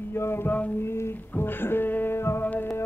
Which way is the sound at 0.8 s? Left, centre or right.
Left.